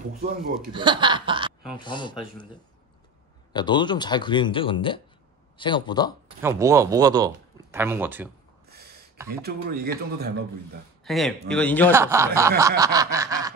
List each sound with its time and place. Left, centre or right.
0.7 s speech: centre
1.8 s speech: centre
3.5 s speech: centre
6.4 s speech: centre
8.6 s a sound: right
9.4 s speech: right
11.1 s a man's voice: centre
11.9 s speech: centre